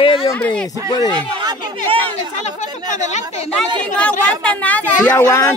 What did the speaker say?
Hombre, sí puede. Dale, no aguanta nada. Sí aguanta.